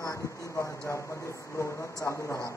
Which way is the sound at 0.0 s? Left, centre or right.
Left.